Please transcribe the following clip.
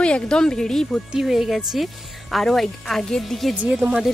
একদম ভেড়ি ভর্তি হয়ে গেছে। আরও আগের দিকে যেয়ে তোমাদের।